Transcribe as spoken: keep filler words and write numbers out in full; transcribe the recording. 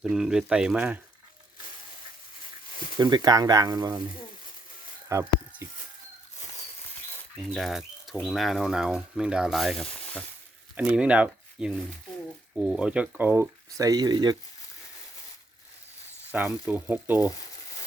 เพิ่นไปไต่มา เพิ่นไปกลางด่างกันบ่ครับนี่ ครับสิ แมงดาทงหน้าหนาวๆแมงดาหลายครับครับ อันนี้แมงดาอหยังนี่ ปู ปูเอาจักเอาใส่จัก สามตัวหกตัว